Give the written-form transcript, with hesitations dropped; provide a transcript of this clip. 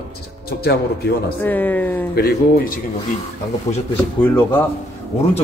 적재함으로 비워놨어요. 네. 그리고 지금 여기 방금 보셨듯이 보일러가 오른쪽.